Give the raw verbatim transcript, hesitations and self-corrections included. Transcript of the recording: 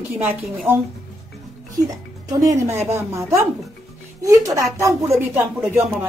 Kimakingi on hiɗa to nene ma e bamma tampu yiltoɗa tampuɗo ɓi tampuɗo jomba ma.